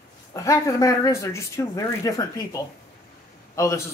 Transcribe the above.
The fact of the matter is, they're just two very different people. Oh, this is